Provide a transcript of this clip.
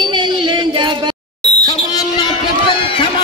Nañ leen jàppale. Come on, my people, come.